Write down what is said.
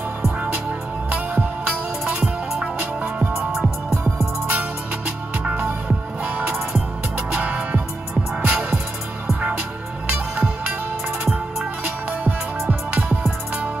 (no speech)